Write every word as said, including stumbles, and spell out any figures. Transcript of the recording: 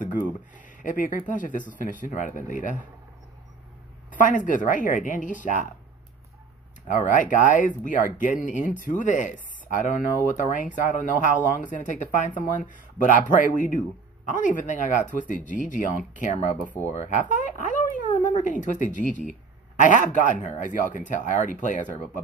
The goob. It'd be a great pleasure if this was finished sooner rather than later. The finest goods right here at Dandy's shop. All right, guys, we are getting into this. I don't know what the ranks are. I don't know how long it's gonna take to find someone, but I pray we do. I don't even think I got Twisted Gigi on camera before. Have I? I don't even remember getting Twisted Gigi. I have gotten her, as y'all can tell. I already play as her, but